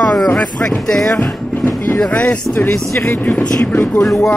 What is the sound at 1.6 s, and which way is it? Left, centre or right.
Speech, left.